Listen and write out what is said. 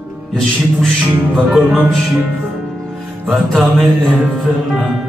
יש שיבושים והכל ממשיך, ואתה מעבר.